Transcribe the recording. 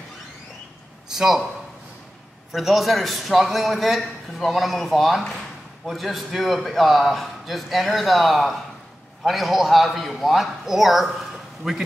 So, for those that are struggling with it, because I want to move on, we'll just do just enter the honey hole however you want, or we could.